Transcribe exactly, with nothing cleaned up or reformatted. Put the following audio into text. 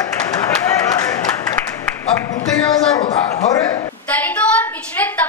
अब कुत्ते के बाजार होता और दलितों और पिछड़े।